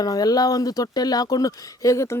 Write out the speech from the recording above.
ನಾವೆಲ್ಲ ಒಂದು ತೊಟ್ಟೆಯಲ್ಲಿ ಹಾಕೊಂಡು ಹೇಗೆ.